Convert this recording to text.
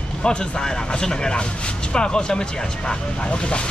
我剩三个人，啊，剩两个人，100块啥物钱啊？100，来，我去。